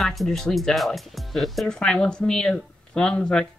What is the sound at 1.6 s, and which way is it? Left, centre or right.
Speech, centre.